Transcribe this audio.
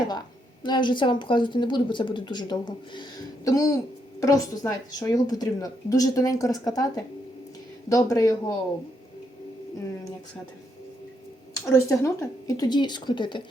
Ну, я вже це вам показувати не буду, бо це буде дуже довго. Тому просто знайте, що його потрібно дуже тоненько розкатати, добре його, як сказати, розтягнути і тоді скрутити.